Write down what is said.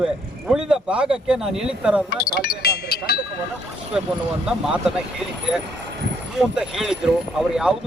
ಉಳಿದ ಭಾಗಕ್ಕೆ ನಾನು ಹೇಳಿದ ಥರನ ಕಾಲುವೆನ ಅಂದರೆ ಕಂದಕವನ್ನು ಉಳಿಸಬೇಕು ಅನ್ನುವಂಥ ಮಾತನ್ನು ಹೇಳಿದ್ದೆ. ಹ್ಞೂ ಅಂತ ಹೇಳಿದರು. ಅವ್ರು ಯಾವುದು.